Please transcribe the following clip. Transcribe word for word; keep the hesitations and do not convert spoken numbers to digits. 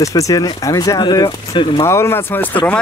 त्यसपछि अनि हामी चाहिँ आज यो माहौलमा छौँ, यस्तो रमाइलो।